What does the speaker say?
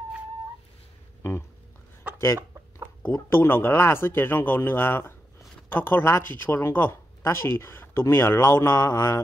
Ừ. Chế cú tu nó cái la xứ chế trong cầu nữa khó khó lá chỉ chua trong cầu ta chỉ tụi mình ở lâu nó.